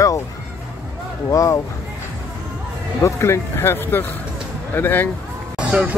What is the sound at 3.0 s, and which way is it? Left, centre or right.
Speech, left.